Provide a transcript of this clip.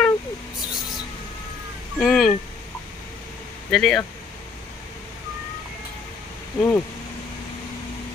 Dali oh.